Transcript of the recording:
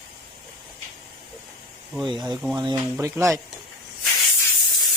Uy, ayaw gumana yung brake light.